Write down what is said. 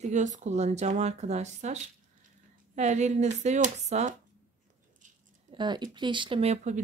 Göz kullanacağım arkadaşlar. Eğer elinizde yoksa iple işleme yapabilirsiniz.